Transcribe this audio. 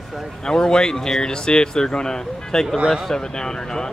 Now we're waiting here to see if they're going to take the rest of it down or not.